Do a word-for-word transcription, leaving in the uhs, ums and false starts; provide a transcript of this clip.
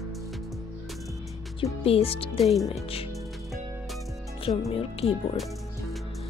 You paste the image from your keyboard.